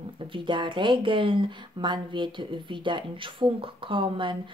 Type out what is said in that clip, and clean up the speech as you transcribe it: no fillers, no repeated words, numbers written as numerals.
wieder regeln, man wird wieder in Schwung kommen.